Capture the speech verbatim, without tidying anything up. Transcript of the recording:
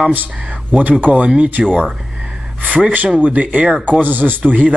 What we call a meteor. Friction with the air causes it to heat.